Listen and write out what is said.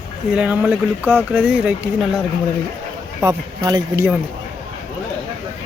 இதில் நம்மளுக்கு லுக் ஆக்குறது ரைட். இது நல்லா இருக்கும் போல இருக்குது. பார்ப்போம் நாளைக்கு விடிய வந்து.